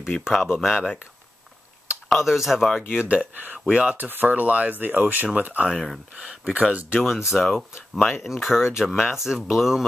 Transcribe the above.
Be problematic. Others have argued that we ought to fertilize the ocean with iron, because doing so might encourage a massive bloom.